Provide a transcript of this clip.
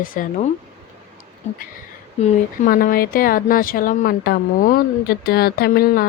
చేశాను. మనమైతే అరుణాచలం అంటాము. తమిళనాడు.